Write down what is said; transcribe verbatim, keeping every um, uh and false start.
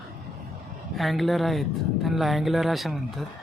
Angler आहेत, त्यांना angler असे म्हणतात.